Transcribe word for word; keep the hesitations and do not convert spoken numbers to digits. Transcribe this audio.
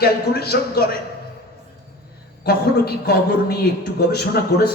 Calculation করেন। কখনো কি কবর নিয়ে একটু গবেষণা করেছেন?